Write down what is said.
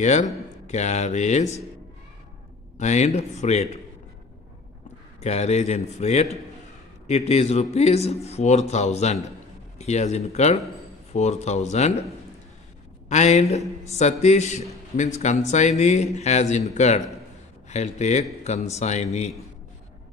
Here carriage and freight. Carriage and freight, it is rupees 4,000. He has incurred 4,000. And Satish means consignee has incurred. I'll take consignee.